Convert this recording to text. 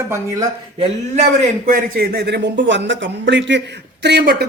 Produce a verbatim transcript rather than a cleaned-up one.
ഭംഗിയുള്ള, എല്ലാവരും എൻക്വയറി ചെയ്യുന്ന, ഇതിനു മുമ്പ് വന്ന കംപ്ലീറ്റ് ഇത്രയും പെട്ടെന്ന്.